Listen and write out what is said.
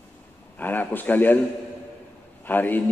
Anakku sekalian, hari ini.